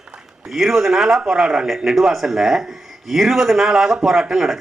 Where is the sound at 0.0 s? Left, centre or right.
Centre.